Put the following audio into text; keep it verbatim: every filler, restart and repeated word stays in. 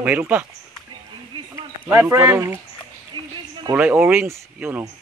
Mayroon pa. Mayroon pa My friend. Ron, oh. Kulay orange. Yun oh.